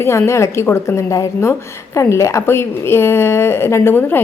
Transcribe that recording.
ഞാൻ ഇളക്കി കൊടുക്കുന്നുണ്ടായിരുന്നു, കണ്ടില്ലേ. അപ്പോൾ ഈ 2-3 പ്രാവശ്യം.